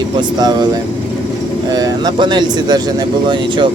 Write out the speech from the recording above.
Поставили. На панельці навіть не було нічого.